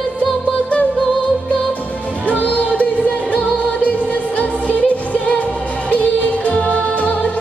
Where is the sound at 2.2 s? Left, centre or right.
Left.